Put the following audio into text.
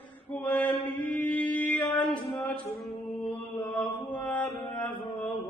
Where me and my true love were ever.